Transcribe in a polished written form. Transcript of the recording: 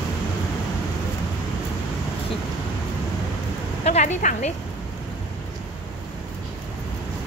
Con gái đi thẳng đi.